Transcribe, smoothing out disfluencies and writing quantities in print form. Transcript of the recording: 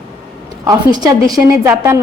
ऑफिसच्या दिशेने जाताना.